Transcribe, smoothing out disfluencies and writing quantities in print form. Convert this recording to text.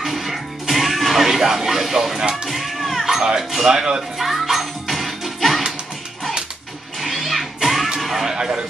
Oh, he got me. It's over now. Alright, so I know that's... Alright, I gotta